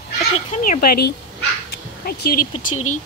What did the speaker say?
Okay, come here, buddy. Hi, cutie patootie.